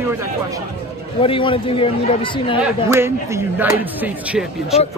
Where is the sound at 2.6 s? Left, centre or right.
Centre.